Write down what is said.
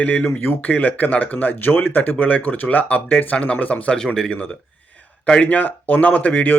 ഓസ്ട്രേലിയയിലും UKയിലൊക്കെ നടക്കുന്ന ജോലി തട്ടിപ്പുകളെ കുറിച്ചുള്ള അപ്ഡേറ്റ്സ് ആണ് നമ്മൾ സംസാരിച്ചുകൊണ്ടിരിക്കുന്നത്. കഴിഞ്ഞ ഒന്നാമത്തെ വീഡിയോ.